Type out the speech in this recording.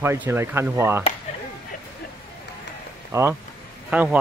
块钱来看花啊，看花。